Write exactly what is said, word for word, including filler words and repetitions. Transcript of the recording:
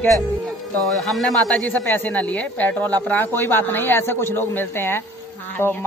है, तो हमने माता जी से पैसे ना लिए, पेट्रोल अपना, कोई बात नहीं, ऐसे कुछ लोग मिलते हैं। तो।